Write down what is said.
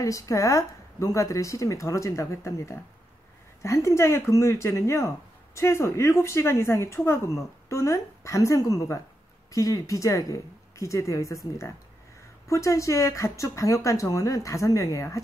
빨리 시켜야 농가들의 시름이 덜어진다고 했답니다. 한 팀장의 근무일제는요, 최소 7시간 이상의 초과 근무 또는 밤샘 근무가 비자하게 기재되어 있었습니다. 포천시의 가축 방역관 정원은 5명이에요.